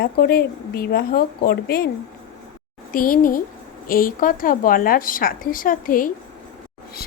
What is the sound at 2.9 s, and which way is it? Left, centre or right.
A woman's voice, left.